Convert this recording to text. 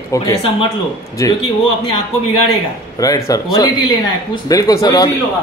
ऐसा मत लो, क्योंकि वो अपनी आँख को बिगाड़ेगा। Right sir, quality लेना है कुछ। बिल्कुल सर,